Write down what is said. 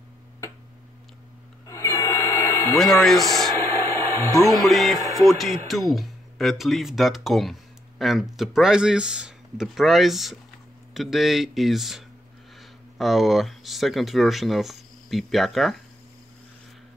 Winner is Broomley42 at live.com. And the prize today is our second version of Pipyaka.